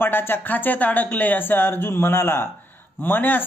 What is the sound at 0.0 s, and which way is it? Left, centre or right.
Speech, left.